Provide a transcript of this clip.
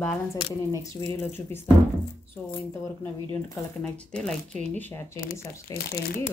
Balance అయితే నేను next వీడియోలో చూపిస్తాను. సో ఇంతవరకు నా వీడియో కనుక నచ్చితే లైక్ చేయండి, షేర్ చేయండి, సబ్స్క్రైబ్ చేయండి.